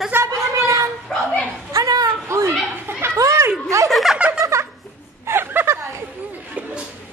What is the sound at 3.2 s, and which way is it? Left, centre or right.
Chatter, right.